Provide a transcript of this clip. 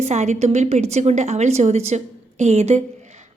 സാരിത്തുമ്പിൽ പിടിച്ചുകൊണ്ട് അവൾ ചോദിച്ചു, ഏത്?